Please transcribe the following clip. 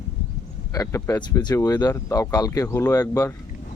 একটা প্যাচ প্যাচে ওয়েদার, তাও কালকে হলো একবার।